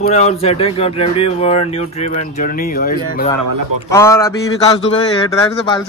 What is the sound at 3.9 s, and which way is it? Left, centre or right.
A man's voice, centre.